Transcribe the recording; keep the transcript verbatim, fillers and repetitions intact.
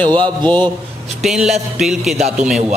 हुआ वो stainless steel की धातु में हुआ।